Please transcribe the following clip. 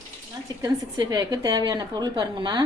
Chicken 65க்கு தேவையான பொருள் பாருங்கம்மா.